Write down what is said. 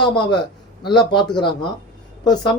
அம்மாவை நல்லா பார்த்துக்கிறாங்க. இப்போ.